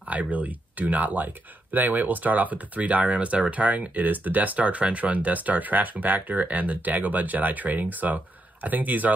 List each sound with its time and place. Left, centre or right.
0.1 s speech: right